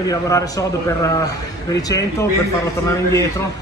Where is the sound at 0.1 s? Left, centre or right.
Centre.